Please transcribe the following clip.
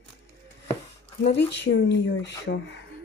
В наличии у нее еще.